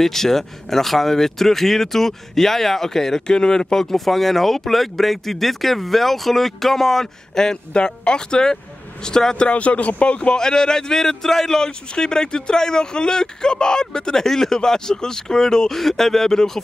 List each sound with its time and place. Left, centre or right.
0.0 s a man's voice: centre
7.7 s a man's voice: left
9.5 s speech: left
10.3 s a man's voice: centre